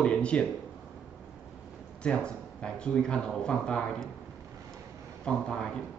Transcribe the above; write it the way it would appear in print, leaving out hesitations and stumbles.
连线，这样子来注意看哦，我放大一点，放大一点。